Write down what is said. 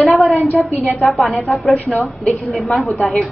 जनावरांच्या पिण्याचा पाण्याचा प्रश्न देखील निर्माण होत आहे.